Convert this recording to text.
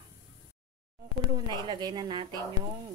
Kumukulo na, ilagay na natin yung